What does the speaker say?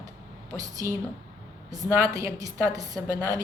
Постійно. Знати, як дістати себе навіть.